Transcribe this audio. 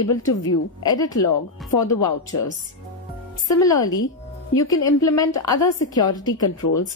Able to view edit log for the vouchers. Similarly, you can implement other security controls.